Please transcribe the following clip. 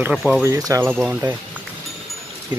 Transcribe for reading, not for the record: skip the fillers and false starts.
పావు చాలా బాగుంటాయి.